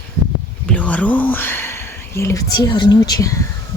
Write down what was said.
Блюарол, ялівці гарнючі.